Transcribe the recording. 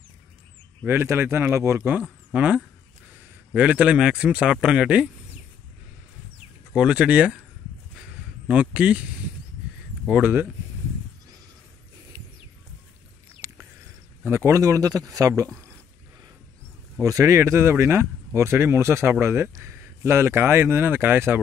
வேலித்தலை தான் நல்லா பொறுக்கும். ஆனால் வேலித்தலை மேக்ஸிமம் சாப்பிட்றங்காட்டி கொள்ளு செடியை நோக்கி ஓடுது. அந்த கொழுந்து கொழுந்தை தான் சாப்பிடும். ஒரு செடி எடுத்தது அப்படின்னா ஒரு செடி முழுசாக சாப்பிடாது. இல்லை அதில் காய் இருந்ததுன்னா அந்த காயை சாப்பிடும்.